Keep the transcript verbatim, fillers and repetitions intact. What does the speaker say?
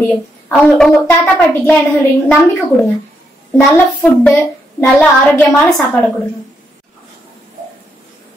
அவங்க உங்க தாத்தா பாட்டிக்கெல்லாம் என்ன சொல்றீங்க? நம்பிக்கை கொடுங்க, நல்ல ஃபுட்டு, நல்ல ஆரோக்கியமான சாப்பாடு கொடுங்க.